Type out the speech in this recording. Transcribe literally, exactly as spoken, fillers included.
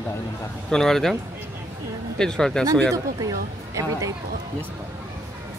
Do you want to write it down? Yeah, just write it down so we have it. Nandito po kayo everyday po. Yes po.